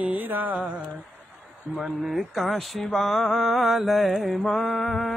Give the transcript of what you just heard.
मेरा मन का शिवालय माँ।